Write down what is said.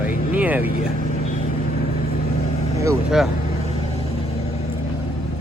નહીં આવી ગયા, એવું છે.